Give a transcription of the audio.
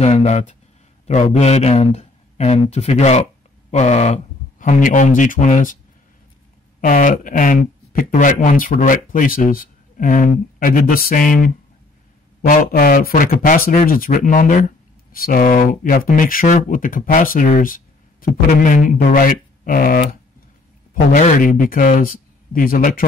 And that they're all good, and to figure out how many ohms each one is, and pick the right ones for the right places. And I did the same, well, for the capacitors, it's written on there. So you have to make sure with the capacitors to put them in the right polarity, because these